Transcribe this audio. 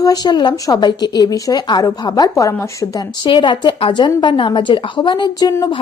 ওয়াসাল্লাম সবাইকে এ বিষয়ে আরো ভাবার পরামর্শ দেন। সে রাতে আজান বা নামাজের আহ্বানের জন্য।